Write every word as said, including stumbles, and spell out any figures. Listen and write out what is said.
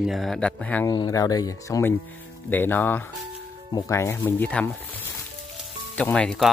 Đặt hàng rào đây xong mình để nó một ngày mình đi thăm. Trong này thì có.